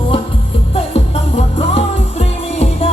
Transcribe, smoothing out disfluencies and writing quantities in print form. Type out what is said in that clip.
เป็นตำรวจร้อยตรีมีได